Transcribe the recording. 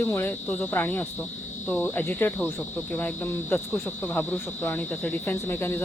तो जो प्राणी असतो तो ॲजिटेट होऊ शकतो किंवा एकदम दचकू शकतो, घाबरू शकतो आणि त्याचं डिफेन्स मेकॅनिझम.